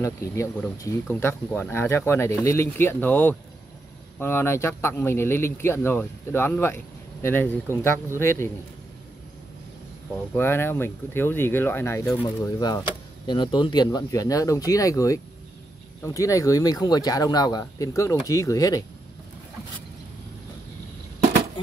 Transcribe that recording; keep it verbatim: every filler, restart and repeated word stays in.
Là kỷ niệm của đồng chí công tác không còn. À chắc con này để lên linh kiện thôi. Con này chắc tặng mình để lên linh kiện rồi, tôi đoán vậy. Đây này thì công tác rút hết thì khổ quá nữa, mình cứ thiếu gì cái loại này đâu mà gửi vào cho nó tốn tiền vận chuyển nhá. Đồng chí này gửi, đồng chí này gửi mình không phải trả đồng nào cả, tiền cước đồng chí gửi hết rồi.